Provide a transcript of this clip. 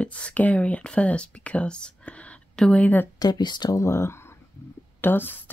Bit scary at first because the way that Debbie Stoller does